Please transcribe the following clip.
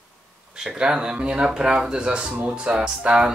Przegranym. Mnie naprawdę zasmuca stan.